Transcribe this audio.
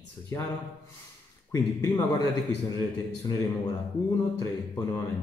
Chiaro? Quindi prima guardate qui, suoneremo ora 1, 3, poi nuovamente.